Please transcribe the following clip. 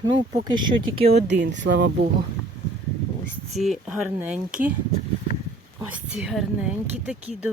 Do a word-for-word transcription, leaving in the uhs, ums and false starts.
Ну, поки що тільки один, слава Богу. Ось ці гарненькі. Ось ці гарненькі такі.